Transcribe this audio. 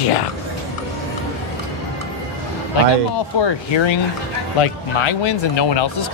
Yeah. Like, I'm all for hearing like my wins and no one else's.